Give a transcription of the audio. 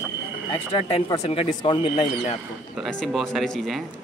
Extra 10% का discount मिलना ही मिलना है आपको। तो ऐसी बहुत सारी चीज़ें हैं।